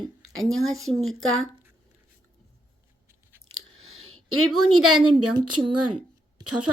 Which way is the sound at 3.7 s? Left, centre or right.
Right.